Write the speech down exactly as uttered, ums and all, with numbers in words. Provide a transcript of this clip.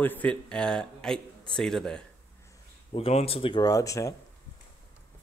Fit a eight-seater there. We'll go into the garage now.